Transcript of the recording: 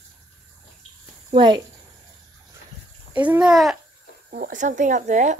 Wait, isn't there something up there?